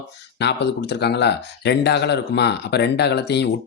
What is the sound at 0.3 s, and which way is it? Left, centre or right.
Speech, left.